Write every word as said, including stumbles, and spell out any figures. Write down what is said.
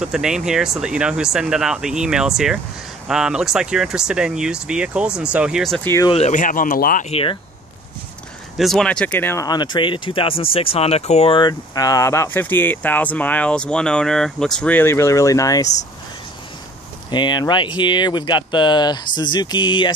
With the name here so that you know who's sending out the emails here. Um, it looks like you're interested in used vehicles, and so here's a few that we have on the lot here. This is one I took it in on a trade, a two thousand six Honda Accord, uh, about fifty-eight thousand miles, one owner, looks really, really, really nice. And right here we've got the Suzuki